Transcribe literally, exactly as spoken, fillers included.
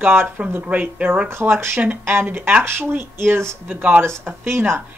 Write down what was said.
Got from the Great Era collection, and it actually is the goddess Athena.